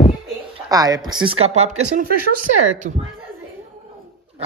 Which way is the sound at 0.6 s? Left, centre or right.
Centre.